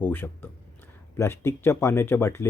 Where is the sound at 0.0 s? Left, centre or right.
Centre.